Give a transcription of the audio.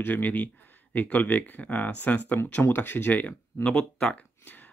Ludzie mieli jakikolwiek sens temu, czemu tak się dzieje. No bo tak.